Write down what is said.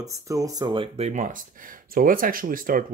But still select they must. So let's actually start.